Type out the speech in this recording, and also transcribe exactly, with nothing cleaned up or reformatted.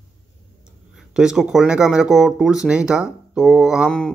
तो इसको खोलने का मेरे को टूल्स नहीं था, तो हम।